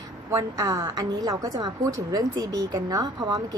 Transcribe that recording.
วันอันนี้เราก็จะมาพูดถึงเรื่อง GB กันเนาะเพราะว่าเมื่อกี้